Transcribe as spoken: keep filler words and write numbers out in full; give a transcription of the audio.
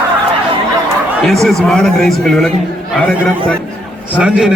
S S modern rice mill வழங்கும் அரை gram Sanjay.